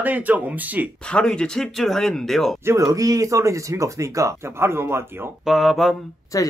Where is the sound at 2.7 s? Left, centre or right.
Right.